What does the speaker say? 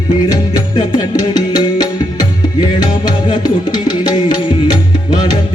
பிறந்திட்ட கண்மணியே ஏழாமாக தொட்டிலே.